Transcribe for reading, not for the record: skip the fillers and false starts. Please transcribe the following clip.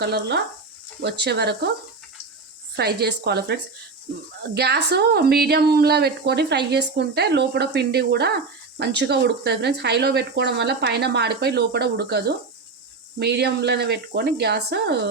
కలర్లో వచ్చే వరకు ఫ్రై చేసుకోవాలి ఫ్రెండ్స్. గ్యాస్ మీడియంలో పెట్టుకొని ఫ్రై చేసుకుంటే లోపల పిండి కూడా మంచిగా ఉడుకుతుంది ఫ్రెండ్స్. హైలో పెట్టుకోవడం వల్ల పైన మాడిపోయి లోపల ఉడకదు. మీడియంలోనే పెట్టుకొని గ్యాస్.